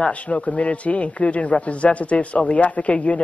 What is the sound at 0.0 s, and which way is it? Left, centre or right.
A man's voice, left.